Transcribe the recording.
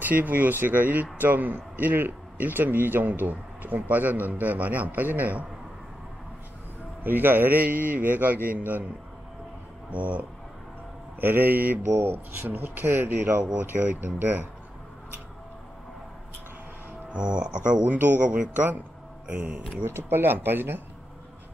TVOC가 1.1, 1.2 정도 조금 빠졌는데 많이 안 빠지네요. 여기가 LA 외곽에 있는 뭐 LA 뭐 무슨 호텔이라고 되어 있는데 아까 온도가 보니까 에이, 이것도 빨리 안 빠지네.